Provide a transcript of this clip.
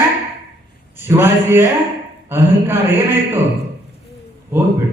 ಶಿವಾಜಿಯ ಅಹಂಕಾರ ಏನಾಯ್ತು? ಹೋಗ್ಬಿಡ್ತು.